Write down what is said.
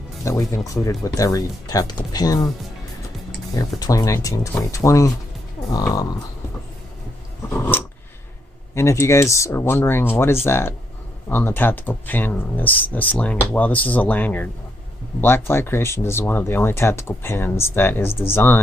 That we've included with every tactical pin here for 2019-2020. And if you guys are wondering, what is that on the tactical pin, this lanyard? Well, this is a lanyard. Blackfly Creations is one of the only tactical pins that is designed.